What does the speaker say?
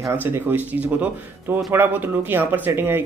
ध्यान से देखो इस चीज को। तो थोड़ा बहुत लुक यहाँ पर सेटिंग